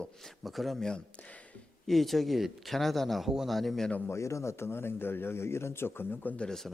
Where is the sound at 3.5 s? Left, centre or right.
Centre.